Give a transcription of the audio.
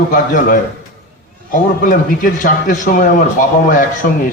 কার্যালয়ে খবর পেলাম বিকেল 4টের সময় আমার বাবা মা একসঙ্গে।